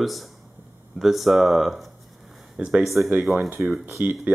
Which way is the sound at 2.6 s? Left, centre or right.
Centre.